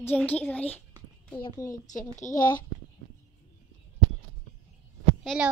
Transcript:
Junkie, sorry, ये अपनी junkie है। हेलो।